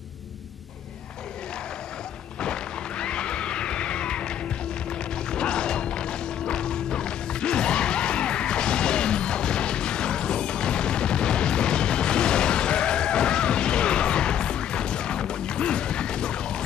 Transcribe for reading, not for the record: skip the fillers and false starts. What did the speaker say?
(no speech)